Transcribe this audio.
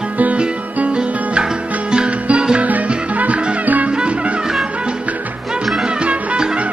(no speech)